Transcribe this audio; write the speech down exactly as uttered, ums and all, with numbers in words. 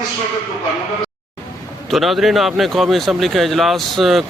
इस वक्त जो कानून है। तो नाज़रीन, आपने कौमी असम्बली का इजलास।